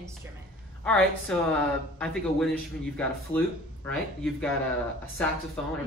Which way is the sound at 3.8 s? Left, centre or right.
Centre.